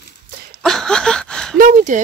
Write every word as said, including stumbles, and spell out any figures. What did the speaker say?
No, we did.